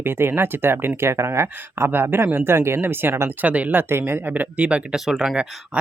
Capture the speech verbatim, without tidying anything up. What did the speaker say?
என்னாச்சு அப்படின்னு கேட்குறாங்க. அப்போ அபிராமி வந்து அங்கே என்ன விஷயம் நடந்துச்சோ அதை எல்லாத்தையுமே அபிரா தீபா கிட்ட சொல்கிறாங்க.